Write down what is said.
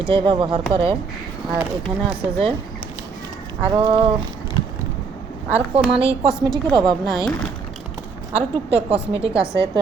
এটাই ব্যবহার করে। আর এখানে আছে যে আরও আর মানে কসমেটিকের অভাব নাই, আরও টুকটাক কসমেটিক আছে। তো।